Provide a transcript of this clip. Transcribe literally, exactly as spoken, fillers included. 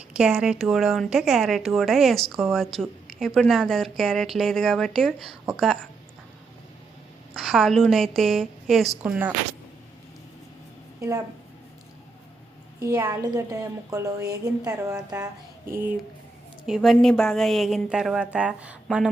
Carrot కూడా ఉంటే carrot కూడా వేసుకోవచ్చు. ఇప్పుడు నా దగ్గర క్యారెట్ లేదు కాబట్టి ఒక ఆలూనైతే వేసుకున్నా. ఇలా ఈ ఆలుగడ్డ ముక్కలు వేగిన తర్వాత, ఈ ఇవన్నీ బాగా వేగిన తర్వాత మనం.